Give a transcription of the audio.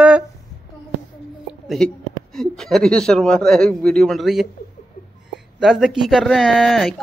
क्या रे, शर्मा रहा है, वीडियो बन रही है। दस दे की कर रहे हैं।